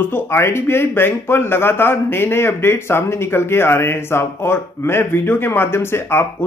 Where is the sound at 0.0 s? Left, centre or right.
Left.